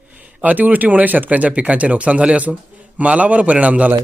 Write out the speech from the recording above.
अतिवृष्टीमुळे शेतकऱ्यांच्या पिकांचे नुकसान झाले असून मालावर परिणाम झाला आहे.